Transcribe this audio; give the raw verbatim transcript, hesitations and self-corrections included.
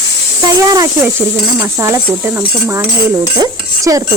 തയ്യാറാക്കി വെച്ചിരിക്കുന്ന മസാലക്കൂട്ട് നമുക്ക് മാങ്ങയിലോട്ട് ചേർത്ത്.